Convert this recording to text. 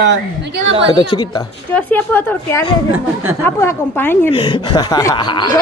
Esta chiquita. Yo sí puedo tortear. Ah, pues acompáñeme.